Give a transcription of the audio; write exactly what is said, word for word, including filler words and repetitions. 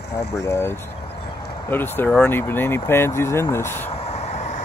Hybridized. Notice there aren't even any pansies in this.